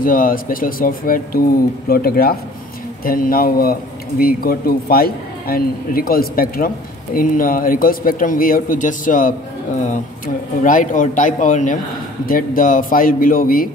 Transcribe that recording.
A special software to plot a graph. Then now we go to file and recall spectrum. In recall spectrum we have to just write or type our name that the file below we.